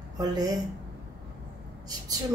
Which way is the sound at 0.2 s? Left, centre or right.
Centre.